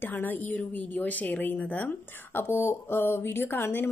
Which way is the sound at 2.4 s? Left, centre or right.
Left.